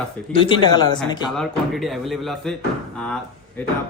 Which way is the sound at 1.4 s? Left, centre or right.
Centre.